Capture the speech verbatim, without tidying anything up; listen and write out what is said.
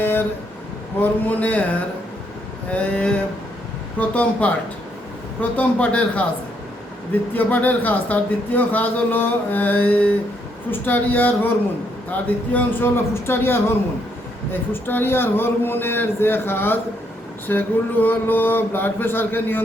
হরমোনের প্রথম পার্ট, প্রথম পার্টের কাজ, দ্বিতীয় পার্টের কাজ। তার দ্বিতীয় কাজ হলো এই ফুস্টারিয়ার হরমোন। তার দ্বিতীয় অংশ হলো ফুস্টারিয়ার হরমোন। এই ফুস্টারিয়ার হরমোনের যে কাজ, সেগুলো হলো ব্লাড প্রেশারকে নিয়ন্ত্রণ।